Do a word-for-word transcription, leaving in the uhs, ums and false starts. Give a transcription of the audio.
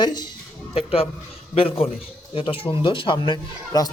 একটা বেলকনি, এটা সুন্দর, সামনে রাস্তা।